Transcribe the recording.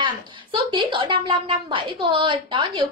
Số ký cỡ 55 57 cô ơi. Đó, nhiều.